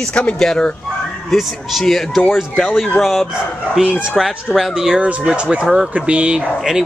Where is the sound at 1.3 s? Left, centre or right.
Centre.